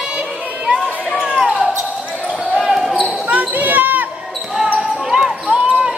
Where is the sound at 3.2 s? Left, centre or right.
Right.